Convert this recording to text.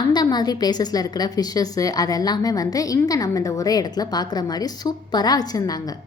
அந்த மாதிரி பிளேசஸில் இருக்கிற ஃபிஷ்ஷஸ்ஸு அதெல்லாமே வந்து இங்கே நம்ம இந்த ஒரே இடத்துல பார்க்குற மாதிரி சூப்பராக வச்சுருந்தாங்க.